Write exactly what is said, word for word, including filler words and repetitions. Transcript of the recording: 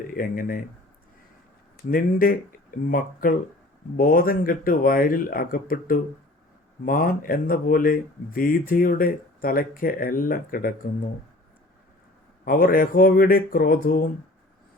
എങ്ങനെ? നിന്റെ മക്കൾ ബോധംകെട്ട് വയലിൽ അകപ്പെട്ടു മാൻ എന്നപോലെ വീഥിയുടെ തലയ്ക്കെ എല്ലാം കിടക്കുന്നു. അവർ യഹോവയുടെ ക്രോധവും.